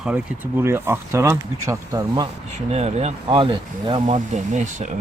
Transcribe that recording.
Hareketi buraya aktaran, güç aktarma işine yarayan alet veya madde neyse.